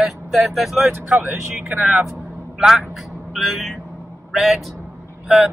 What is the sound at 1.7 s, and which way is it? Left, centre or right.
Speech, right.